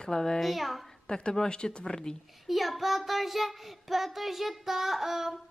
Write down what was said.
Rychle, vej. Jo. Tak to bylo ještě tvrdý. Jo, protože to.